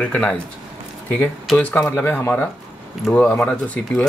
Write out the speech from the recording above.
Recognised, ठीक है। तो इसका मतलब है हमारा जो CPU है।